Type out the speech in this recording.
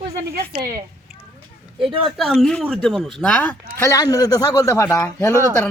কই জানি গেছে। এটাও একটা নিমুরুদ্দে মানুষ না, খালি আইন ছাগল দে ফাটা হেলো তারা।